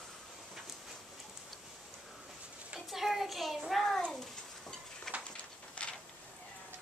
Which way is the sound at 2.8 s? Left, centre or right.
Centre.